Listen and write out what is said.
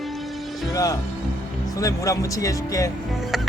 지훈아, 손에 물 안 묻히게 해줄게.